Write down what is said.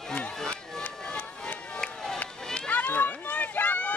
You alright?